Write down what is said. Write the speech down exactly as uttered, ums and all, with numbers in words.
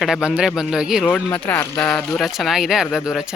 ಕಡೆ ಬಂದರೆ ಬಂದೋಗಿ. ರೋಡ್ ಮಾತ್ರ ಅರ್ಧ ದೂರ ಚೆನ್ನಾಗಿದೆ, ಅರ್ಧ ದೂರ.